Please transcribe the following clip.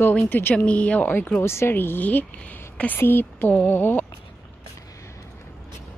Going to Jamia or grocery kasi po.